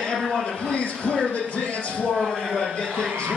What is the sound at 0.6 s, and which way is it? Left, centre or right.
Speech, left.